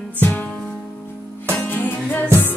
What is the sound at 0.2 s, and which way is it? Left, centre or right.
Music, centre.